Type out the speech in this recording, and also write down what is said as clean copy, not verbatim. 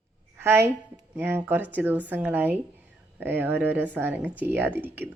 Hi, ഞാൻ കുറച്ച് ദിവസങ്ങളായി ഓരോരോ സാധനങ്ങൾ ചെയ്യാതിരിക്കുന്നു.